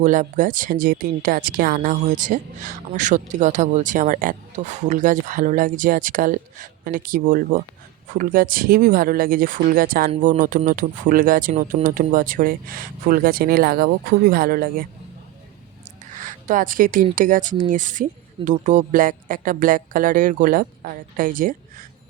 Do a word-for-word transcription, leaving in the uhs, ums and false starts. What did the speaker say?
গোলাপ গাছ যে তিনটে আজকে আনা হয়েছে। আমার সত্যি কথা বলছি, আমার এত ফুল গাছ ভালো লাগছে আজকাল, মানে কি বলবো, ফুল গাছ হেবি ভালো লাগে যে ফুল গাছ আনবো, নতুন নতুন ফুল গাছ, নতুন নতুন বছরে ফুল গাছ এনে লাগাবো, খুবই ভালো লাগে। তো আজকে এই তিনটে গাছ নিয়ে এসেছি, দুটো ব্ল্যাক, একটা ব্ল্যাক কালারের গোলাপ আর একটা এই যে।